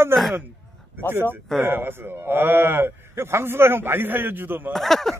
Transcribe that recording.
나면 왔어? 네, 왔어. 아, 광수가 형 많이 살려주더만.